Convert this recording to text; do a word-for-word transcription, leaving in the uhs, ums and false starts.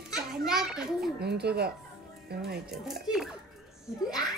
本当だ。穴開いちゃった。